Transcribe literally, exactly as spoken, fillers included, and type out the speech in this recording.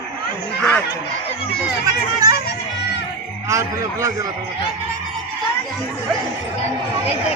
বুঝতে পারছে না। আর ফেলে ফেলা যাবে।